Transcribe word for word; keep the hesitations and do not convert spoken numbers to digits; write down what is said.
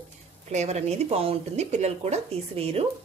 Flavour అనేది బాగుంటుంది, పిల్లలు కూడా తీసివేయరు.